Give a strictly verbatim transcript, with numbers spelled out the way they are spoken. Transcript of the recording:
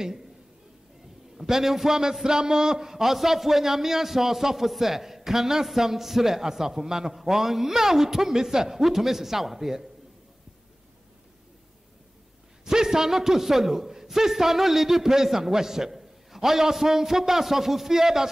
Mpanimfoɔ, mesrɛ mo, ɔsɔfoɔ, Nyame ahyɛ ɔsɔfo sɛ ka n'asɛm kyerɛ asafomma no. Ɔmma wotumi sɛ wotumi hyehyɛ awadeɛ. Sister no to solo, sister no lead praise and worship. Ɔyɛ ɔsomfo ba asɔfo fie ba.